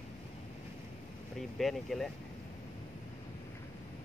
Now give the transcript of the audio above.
Priben iki lek.